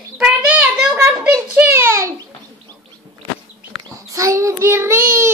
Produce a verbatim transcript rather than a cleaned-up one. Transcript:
Për vete u kam pëlqen. Sa i di.